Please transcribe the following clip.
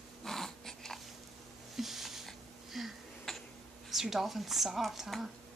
Mr. Dolphin's soft, huh?